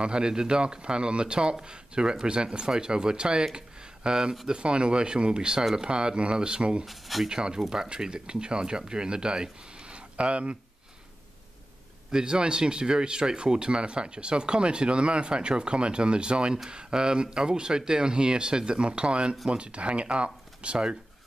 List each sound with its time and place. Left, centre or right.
0.0 s speech: right
6.9 s speech: centre
7.2 s speech: centre
12.1 s speech: centre